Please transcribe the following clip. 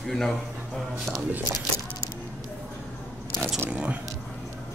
You know, what time is it? 9:21.